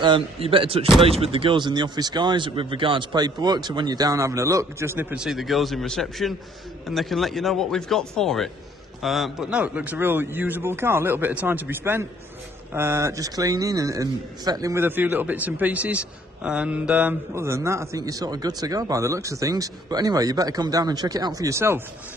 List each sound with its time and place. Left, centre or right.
0.0 s a man's voice: centre